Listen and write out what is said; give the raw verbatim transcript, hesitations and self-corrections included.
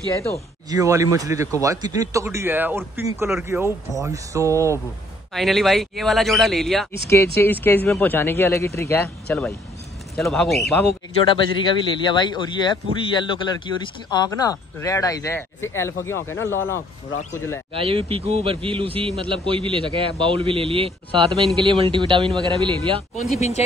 किया है तो ये वाली मछली देखो भाई कितनी तगड़ी है और पिंक कलर की है। ओ भाई साहब फाइनली भाई ये वाला जोड़ा ले लिया। इस केज से इस केज में पहुंचाने की अलग ही ट्रिक है। चल भाई चलो भागो भागो। एक जोड़ा बजरी का भी ले लिया भाई, और ये है पूरी येलो कलर की और इसकी आंख ना रेड आईज है, जैसे एल्फा की आंख है ना, लाल आंख रात को जला। ये भी पीकू बर्फी लूसी मतलब कोई भी ले सके, बाउल भी ले लिए, साथ में इनके लिए मल्टीविटामिन वगैरह भी ले लिया। कौन सी पिंच?